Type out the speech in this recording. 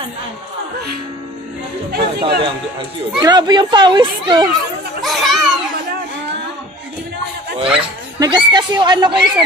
Grabe yung pawis ko. Nagasgas yung ano ko yung sa